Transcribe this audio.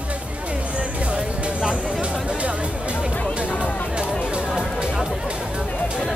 之後咧，男子張相之後咧，經過即係。